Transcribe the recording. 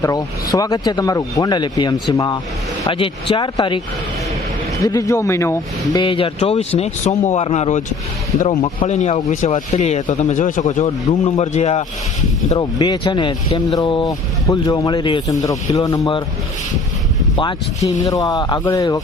મિત્રો, સ્વાગત છે તમારું ગોંડલ એપીએમસીમાં. આજે 4 તારીખ, ત્રીજો મહિનો 2024ને સોમવારના રોજ મિત્રો, મગફળીની આવક વિશે વાત કરીએ તો તમે જોઈ શકો છો, ડૂમ નંબર જે આ મિત્રો 2 છે ને તે મિત્રો ફૂલ જોવા મળી રહ્યો છે. મિત્રો, કિલો નંબર 5થી મિત્રો આ આગળ.